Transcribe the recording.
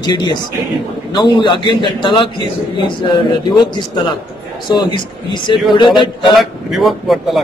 JDS. Now again that talaq is revoked his talaq. So he said today that Talaq, revoke for talaq.